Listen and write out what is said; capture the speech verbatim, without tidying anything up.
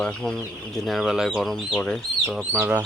এখন দিনের বেলায় গরম পড়ে, তো আপনারা।